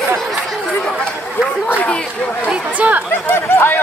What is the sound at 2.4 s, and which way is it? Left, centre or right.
Chatter, right.